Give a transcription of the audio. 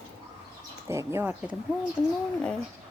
แตกยอดไปตรงโน้นตรงโน้นเลย